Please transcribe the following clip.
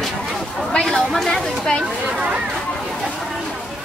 3 ឡូមកណាដូចពេញ។